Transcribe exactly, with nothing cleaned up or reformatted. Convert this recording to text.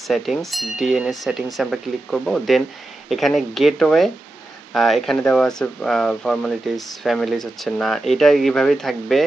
Settings, DNS সেটিংসে আমরা click করব। দেন এখানে গেটওয়ে, এখানে দেওয়া আছে ফর্মালিটিস, ফ্যামিলিজ হচ্ছে না, এটা এইভাবেই থাকবে।